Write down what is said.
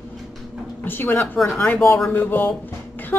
She went up for an eyeball removal.